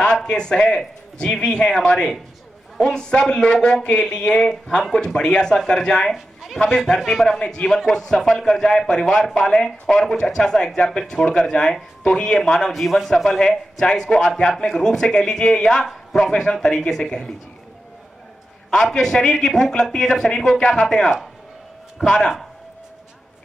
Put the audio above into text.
के सह जीवी हैं हमारे, उन सब लोगों के लिए हम कुछ बढ़िया सा कर जाएं, हम इस धरती पर अपने जीवन को सफल कर जाएं, परिवार पालें और कुछ अच्छा सा एग्जाम्पल छोड़कर जाएं, तो ही ये मानव जीवन सफल है। चाहे इसको आध्यात्मिक रूप से कह लीजिए या प्रोफेशनल तरीके से कह लीजिए। आपके शरीर की भूख लगती है जब शरीर को क्या खाते हैं आप? खाना।